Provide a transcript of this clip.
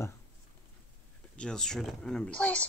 Cihaz şöyle önümüze. Please.